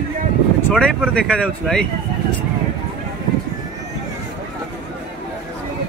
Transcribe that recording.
ଚଢ଼େଇ ପରେ ଦେଖାଯାଉଛି ଭାଇ।